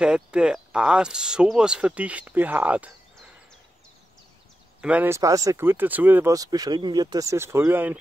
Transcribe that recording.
Seite auch sowas verdicht behaart. Ich meine, es passt ja gut dazu, was beschrieben wird, dass es früher in